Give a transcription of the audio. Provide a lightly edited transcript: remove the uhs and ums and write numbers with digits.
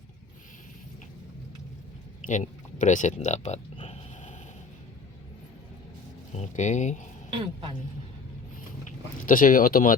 Yan, preset dapat. Okay. Pan. Ito, sir, yung automatic.